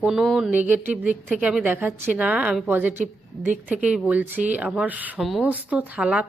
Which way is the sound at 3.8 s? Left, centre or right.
Centre.